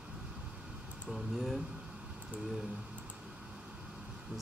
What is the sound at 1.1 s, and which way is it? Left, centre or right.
Speech, centre.